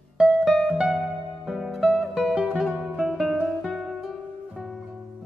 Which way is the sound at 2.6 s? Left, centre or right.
Centre.